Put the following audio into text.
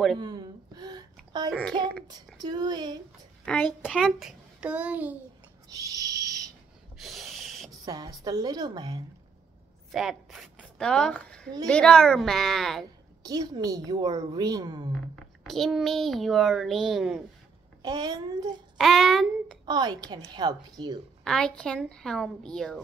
I can't do it. I can't do it. Shh, says the little man. Said the little man. Give me your ring. Give me your ring. And I can help you. I can help you.